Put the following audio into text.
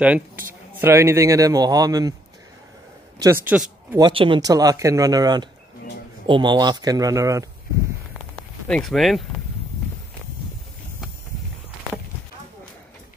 Don't throw anything at him or harm him. Just watch him until I can run around. Or my wife can run around. Thanks, man.